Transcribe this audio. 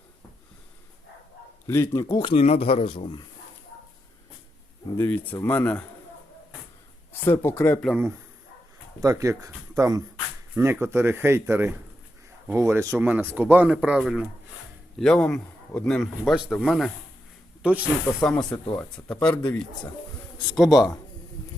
Літній кухні над гаражом. Дивіться, в мене все покреплено, так як там некоторі хейтери говорять, що в мене скоба неправильно. Я вам одним, бачите, в мене точно та сама ситуація. Тепер дивіться. Скоба.